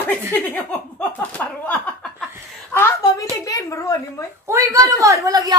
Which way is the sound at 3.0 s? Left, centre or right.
Left.